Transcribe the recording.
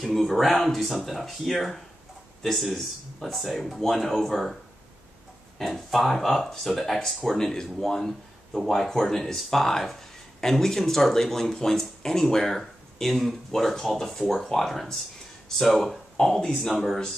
Can move around, do something up here. This is, let's say, 1 over and 5 up. So the x coordinate is 1, the y coordinate is 5. And we can start labeling points anywhere in what are called the four quadrants. So all these numbers